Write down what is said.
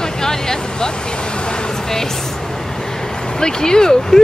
Oh my god, he has a buck teeth in front of his face. Like you.